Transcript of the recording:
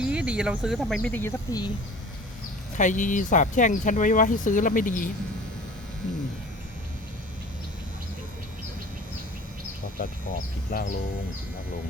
ดีเราซื้อทำไมไม่ดีสักที ใครสาบแช่งฉันไว้ว่าให้ซื้อแล้วไม่ดี พอตัดขอบขีดล่างลงขีดล่างลง